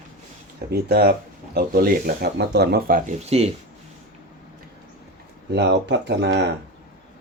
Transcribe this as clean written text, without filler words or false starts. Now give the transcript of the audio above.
ครับพี่ตาเอาตัวเลขแหละครับ มาตอนมาฝาก FC ลาวพัฒนา